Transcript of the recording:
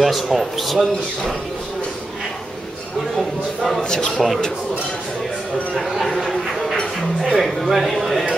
US hops. 6 point.